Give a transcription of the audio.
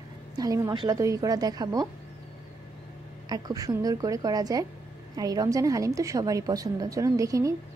হালিমের মশলা তৈরি করা দেখাবো, আর খুব সুন্দর করে করা যায়। আর এই রমজানের হালিম তো সবারই পছন্দ। চলুন দেখে নিই।